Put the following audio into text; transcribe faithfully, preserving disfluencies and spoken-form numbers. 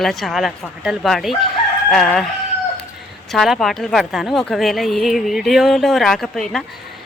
చాలా పాటలు పాడి చాలా పాటలు పాడతాను. ఒకవేళ ఈ వీడియోలో రాకపోయినా.